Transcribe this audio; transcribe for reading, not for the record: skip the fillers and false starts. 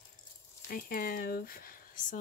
I have some.